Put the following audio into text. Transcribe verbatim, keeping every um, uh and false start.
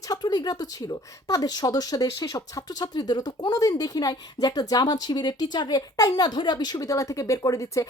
ছাত্রলীগরা তো ছিল, তাদের সদস্যদের, সেসব ছাত্রছাত্রীদেরও তো কোনোদিন দেখি নাই যে একটা জামাত শিবিরের টিচাররে টাইনা ধইরা বিশ্ববিদ্যালয় থেকে বের করে দিচ্ছে।